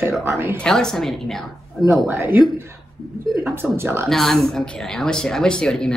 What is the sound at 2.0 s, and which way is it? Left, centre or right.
Speech, right.